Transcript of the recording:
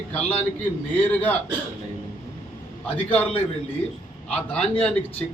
కల్లానికి నేరుగా అధికారులే వెళ్ళి ఆ ధాన్యానికి చెక్.